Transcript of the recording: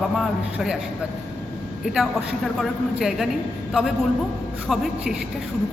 মা আর ঈশ্বরের আশীর্বাদ, এটা অস্বীকার করার কোনো জায়গা নেই। তবে বলবো, সবে চেষ্টা শুরু।